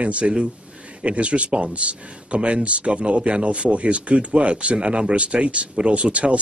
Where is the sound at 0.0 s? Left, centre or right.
Right.